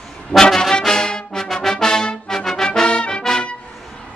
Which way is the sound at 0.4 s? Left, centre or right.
Centre.